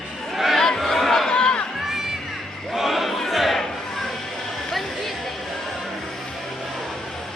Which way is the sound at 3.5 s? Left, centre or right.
Centre.